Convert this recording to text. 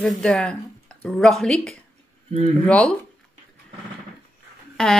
With the rohlík roll.